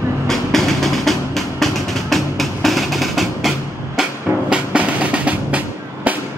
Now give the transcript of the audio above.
(no speech)